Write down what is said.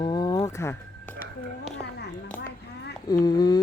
ค่ะ ครูก็พาหลานมาไหว้พระ อืม